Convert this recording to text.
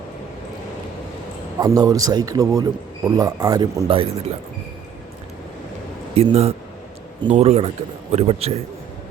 അന്ന് ഒരു സൈക്കിള് പോലും ഉള്ള ആരും ഉണ്ടായിരുന്നില്ല. ഇന്ന് നൂറുകണക്കിന്, ഒരുപക്ഷെ.